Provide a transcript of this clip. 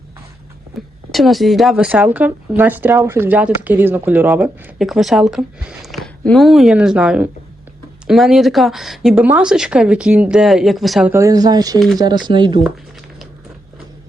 У нас йде веселка, значить, треба щось взяти таке різнокольорове, як веселка. Ну, я не знаю. У мене є така ніби масочка, в якій йде як веселка, але я не знаю, чи я її зараз знайду.